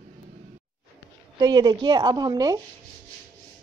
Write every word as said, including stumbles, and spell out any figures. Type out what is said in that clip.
तो ये देखिए, अब हमने।